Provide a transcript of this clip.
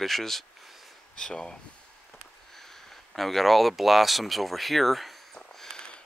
Radishes. So now we got all the blossoms over here.